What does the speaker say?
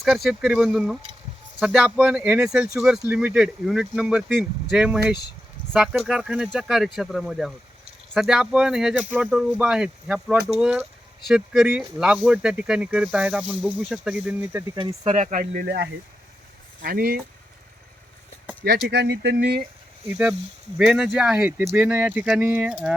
नमस्कार शेतकरी बंधूंनो, सध्या आपण NSL sugars limited unit number 3 जय महेश साखर कारखान्याच्या कार्यक्षेत्रामध्ये आहोत. सध्या आपण ह्या ज्या प्लॉटवर उभा आहेत, ह्या प्लॉटवर शेतकरी लागवड त्या ठिकाणी करीत आहेत. आपण बघू शकता की त्यांनी त्या ठिकाणी सऱ्या काढलेल्या आहेत आणि या ठिकाणी त्यांनी इथं बेणं जे आहे ते बेणं या ठिकाणी.